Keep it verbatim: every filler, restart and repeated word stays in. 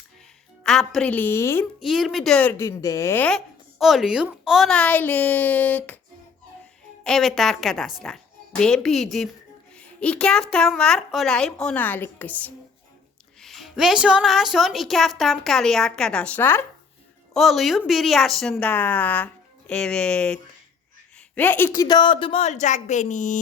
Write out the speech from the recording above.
April'in yirmi dördünde olayım on aylık. Evet arkadaşlar, ben büyüdüm. İki haftam var, olayım on aylık kız. Ve sonra son iki haftam kalıyor arkadaşlar. Olayım bir yaşında. Evet. Ve iki doğdum olacak benim.